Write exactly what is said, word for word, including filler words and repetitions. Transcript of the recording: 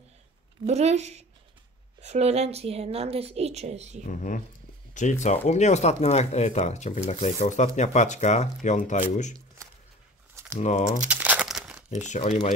Bruges, Florenzi, Hernandez i Chelsea. Mhm. Czyli co? U mnie ostatnia, e, ta, chciałem powiedzieć naklejka, ostatnia paczka, piąta już. No. Jeszcze Oli ma.